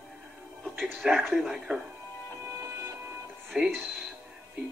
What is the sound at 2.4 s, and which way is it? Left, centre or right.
Music, right.